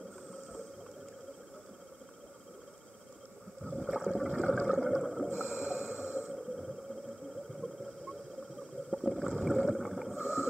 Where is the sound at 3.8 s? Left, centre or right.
Centre.